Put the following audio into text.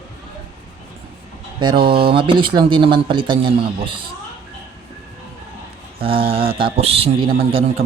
Pero mabilis lang din naman palitan yan, mga boss. Tapos hindi naman ganun.